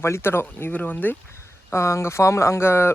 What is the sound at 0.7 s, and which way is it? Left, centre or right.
Speech, left.